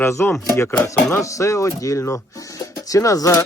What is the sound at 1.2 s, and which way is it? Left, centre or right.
Speech, left.